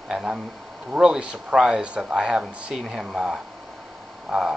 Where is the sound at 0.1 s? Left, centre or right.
Centre.